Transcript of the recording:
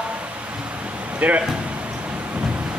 出る。